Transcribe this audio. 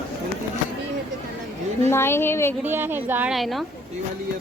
नाही, हे वेगळी आहे, जाड आहे ना. ती वाली.